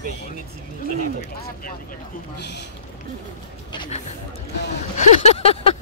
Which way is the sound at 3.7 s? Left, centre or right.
Centre.